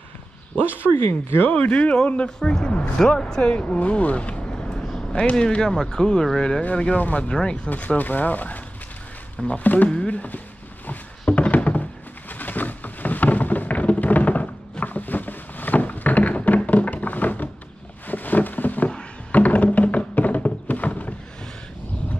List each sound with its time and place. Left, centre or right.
0.9 s speech: left
1.5 s speech: left
3.4 s a sound: left
5.3 s speech: centre
7.2 s speech: centre
7.7 s speech: left
9.6 s speech: left
9.8 s speech: left
10.9 s thunk: left
12.3 s a sound: left
19.3 s music: left